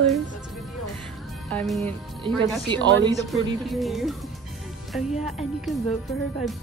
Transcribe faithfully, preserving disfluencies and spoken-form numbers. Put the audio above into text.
That's a good deal. I mean, you got to see all these pretty people. Oh yeah, and you can vote for her by